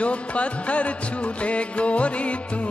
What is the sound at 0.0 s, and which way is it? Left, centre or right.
Music, left.